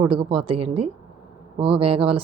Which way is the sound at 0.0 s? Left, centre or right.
Centre.